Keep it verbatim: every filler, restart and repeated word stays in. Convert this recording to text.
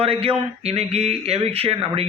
வரைக்கும் இன்னைக்கு எவிக்ஷன் அப்படிங்கிற.